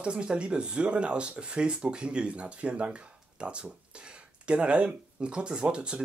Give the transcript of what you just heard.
Auf das mich der liebe Sören aus Facebook hingewiesen hat. Vielen Dank dazu. Generell ein kurzes Wort zu den